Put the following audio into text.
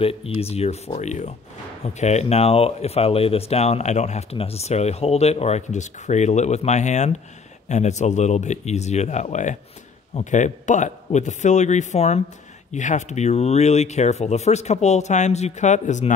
Bit easier for you. Okay, now if I lay this down, I don't have to necessarily hold it, or I can just cradle it with my hand, and it's a little bit easier that way. Okay, but with the filigree form, you have to be really careful. The first couple of times you cut is